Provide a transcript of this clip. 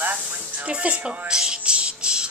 Do fist bump.